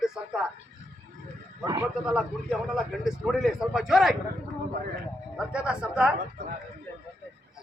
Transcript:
ಅಂತ ಹೊಡ್ಕೊತದಲ್ಲ ಗುಂಡಿ ಅವನೆಲ್ಲ ಗಂಡಸ್ ನೋಡಿಲಿ ಸ್ವಲ್ಪ ಜೋರಾಗಿ ಬರ್ತದ ಶಬ್ದ.